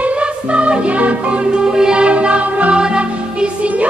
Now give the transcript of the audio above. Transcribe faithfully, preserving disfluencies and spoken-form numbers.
La storia con lui all'aurora, il Signore.